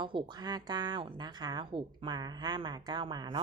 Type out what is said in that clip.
659 นะคะ 6 มา 5 มา 9 มาเนาะ